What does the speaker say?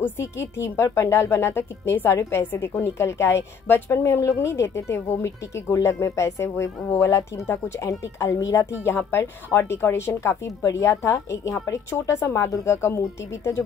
उसी की थीम पर पंडाल बना था। कितने सारे पैसे देखो निकल के आए। बचपन में हम लोग नहीं देते थे वो मिट्टी के गुल्लक में पैसे, वो वाला थीम था। कुछ एंटीक अलमीरा थी यहाँ पर और डेकोरेशन काफी बढ़िया था। एक यहाँ पर एक छोटा सा माँ दुर्गा का मूर्ति भी था जो।